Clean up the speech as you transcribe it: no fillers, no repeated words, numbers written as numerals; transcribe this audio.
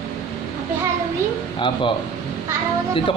Happy Halloween. Apo. Kaarawan ng Dito.